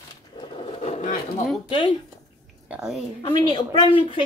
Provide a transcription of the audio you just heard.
Right, and what we'll do, I mean, it'll brown and crisp.